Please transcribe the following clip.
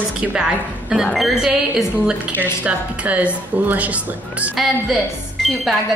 This cute bag. And then third day is lip care stuff because luscious lips. And this cute bag.